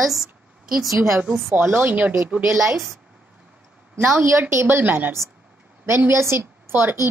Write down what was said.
Kids, you have to follow in your day-to-day life. Now here table manners. When we are sit for